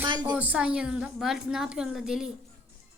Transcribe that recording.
Oğuzhan yanımda. Baldi, ne yapıyorsun la deli?